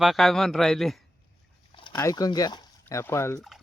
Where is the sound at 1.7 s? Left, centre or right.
Centre.